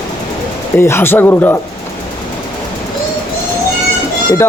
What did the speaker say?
এই হাসা গরুটা এটা।